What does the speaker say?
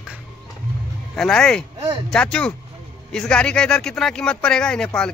है ना। चाचू, इस गाड़ी का इधर कितना कीमत पड़ेगा नेपाल?